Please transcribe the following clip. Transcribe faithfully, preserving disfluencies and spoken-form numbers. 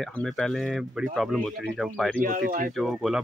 हमें पहले बड़ी प्रॉब्लम होती थी जब फायरिंग होती थी, जो गोला।